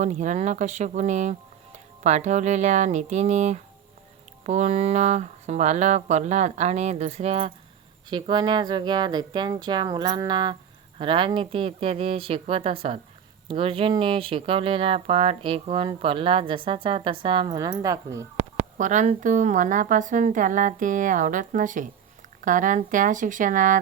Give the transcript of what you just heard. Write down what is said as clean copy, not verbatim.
हिरण्यकश्यपूने पाठवलेल्या नीतिनिपुण बालक प्रल्हाद आणि दुसऱ्या शिकवण्याजोग्या दैत्यांच्या मुलांना राजनीती इत्यादी शिकवत असत. गुरुजींनी शिकवलेला पाठ ऐकून प्रल्हाद जसाचा तसा म्हणून दाखवी. परंतु मनापासून त्याला ते आवडत नसे, कारण त्या शिक्षणात.